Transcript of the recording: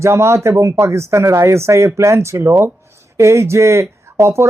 জামাত এবং পাকিস্তানের আইএসআই এর প্ল্যান ছিল এই যে অপর।